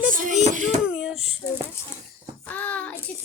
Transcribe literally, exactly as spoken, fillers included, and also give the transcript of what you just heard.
İyi durmuyor. Şöyle. Aa, açık.